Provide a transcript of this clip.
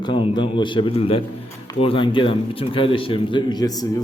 Kanalından ulaşabilirler. Oradan gelen bütün kardeşlerimize ücretsiz.